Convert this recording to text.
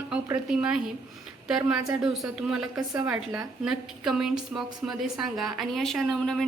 अप्रतिम आहे. तर माझा डोसा तुम्हाला कसा वाटला नक्की कमेंट्स बॉक्समध्ये सांगा आणि अशा नवनवीन.